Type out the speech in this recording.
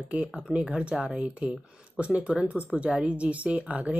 के अपने घर जा रहे थे। उसने तुरंत उस पुजारी जी से आग्रह।